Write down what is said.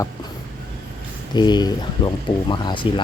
ที่หลวงปู่มหาศิลา